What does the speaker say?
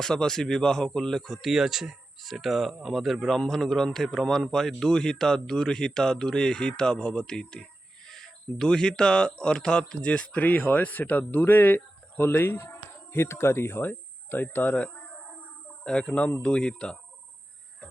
পাশাপাশি বিবাহ করলে ক্ষতি আছে, সেটা আমাদের ব্রাহ্মণ গ্রন্থে প্রমাণ পায়। দুহিতা দুর্হিতা দূরে হিতা ভবতি ইতি। দুহিতা অর্থাৎ যে স্ত্রী হয় সেটা দূরে হলেই হিতকারী হয়, তাই তার এক নাম দুহিতা।